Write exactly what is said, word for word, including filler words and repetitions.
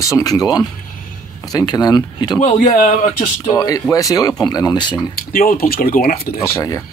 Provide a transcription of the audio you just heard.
The sump can go on, I think, and then you're done. Well, yeah, I just... Uh, oh, it, where's the oil pump then on this thing? The oil pump's got to go on after this. Okay, yeah.